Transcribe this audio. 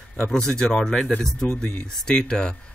procedure online, that is through the state